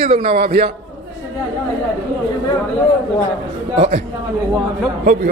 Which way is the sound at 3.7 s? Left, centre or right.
Right.